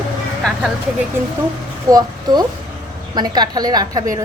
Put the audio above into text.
কাঁঠাল থেকে কিন্তু কত মানে কাঁঠালের আঠা বেরোচ্ছে।